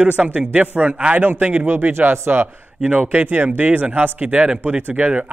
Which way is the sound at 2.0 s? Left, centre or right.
Right.